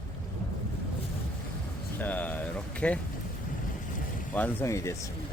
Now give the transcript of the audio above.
자, 이렇게 완성이 됐습니다.